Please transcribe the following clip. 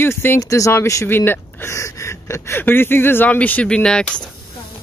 You think the zombie should be next? Who do you think the zombie should be next?